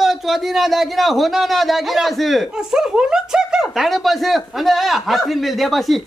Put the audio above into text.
ચોદીના દાગીના, હોનાના દાગીના છે. અસલ હોનું જ છે કે? તાણે પછી અને હાથવીન મેલ દે પાછી.